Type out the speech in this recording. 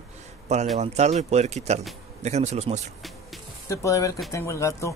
para levantarlo y poder quitarlo. Déjenme se los muestro. Se puede ver que tengo el gato.